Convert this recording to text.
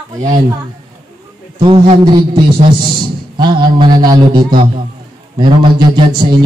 Ayan. 200 pesos ha, ang mananalo dito. Mayroong magja-judge sa inyo.